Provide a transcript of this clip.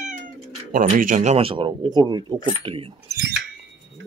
ほら、右ちゃん邪魔したから怒ってるやん。